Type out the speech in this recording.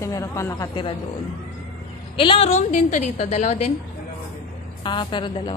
Meron pa nakatira doon. Ilang room din to dito? Dalawa din? Ah, pero dalawa.